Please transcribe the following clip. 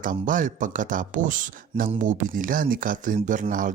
Tambal pagkatapos ng movie nila ni Kathryn Bernardo.